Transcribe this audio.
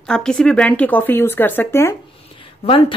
आप किसी भी ब्रांड की कॉफी यूज कर सकते हैं। 1/3।